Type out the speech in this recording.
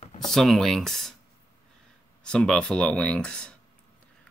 Some wings. Some buffalo wings.